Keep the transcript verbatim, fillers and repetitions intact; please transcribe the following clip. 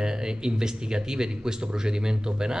Investigative di questo procedimento penale.